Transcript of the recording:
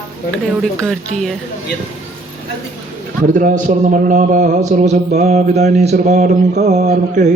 इकडे एवढी गर्दी आहे. हरिद्रा स्वर्णमर्णाभाः सर्वसद्भाविदायिनी सर्वालङ्कार.